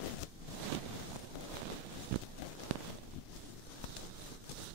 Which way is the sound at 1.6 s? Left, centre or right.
Right.